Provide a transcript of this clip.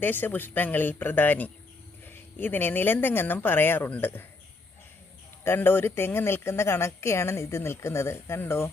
ദേശപുഷ്പങ്ങളിൽ പ്രധാനി. ഇതിനെ നിലന്തെങ്ങെന്നും പറയാറുണ്ട്. കണ്ടോ, ഒരു തെങ്ങ് നിൽക്കുന്ന കണക്കെയാണ് ഇത് നിൽക്കുന്നത്. കണ്ടോ?